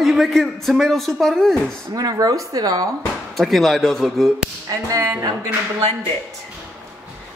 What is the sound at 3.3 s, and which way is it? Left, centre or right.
A woman's voice, centre.